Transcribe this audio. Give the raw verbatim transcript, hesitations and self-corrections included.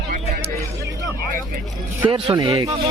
તેરસો ને એક.